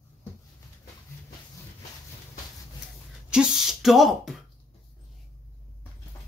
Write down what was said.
Just stop!